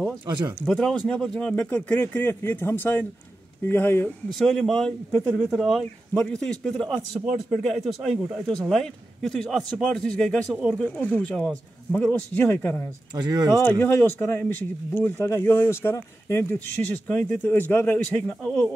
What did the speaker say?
اچھا۔ بہٕ درٛاوُس نٮ۪بر جناب، مےٚ کٔر کرٛیکھ کرٛیکھ ییٚتہِ ہمساین، یِہوٚے سٲلِم آے، پِتٕر وِتٕر آے، مگر یُتھُے أسۍ پِتٕر اَتھ سپاٹَس پٮ۪ٹھ گٔے، اَتہِ اوس اَنہِ گوٚٹ، اَتہِ ٲس نہٕ لایٹ۔ یُتھُے أسۍ اَتھ سپاٹَس نِش گٔے گژھِ، اورٕ گٔے اُردوٕچ آواز، مگر اوس یِہوٚے کران حظ۔ اچھا، یِہوٚے اوس کران۔ یِہوٚے اوس کران، أمِس چھِ یہِ بوٗلۍ تَگان، یِہوٚے اوس کران۔ أمۍ دیُت شیٖشَس کٔنۍ تہِ، تہٕ أسۍ گھبرے، أسۍ ہیٚکۍ نہٕ۔